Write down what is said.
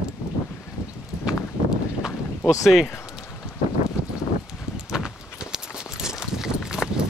We'll see.